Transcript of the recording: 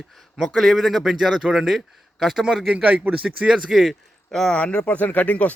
మొక్కలు ఏ విధంగా పెంచారో చూడండి. కస్టమర్కి ఇంకా ఇప్పుడు 6 ఇయర్స్కి 100% కటింగ్ వస్తుంది.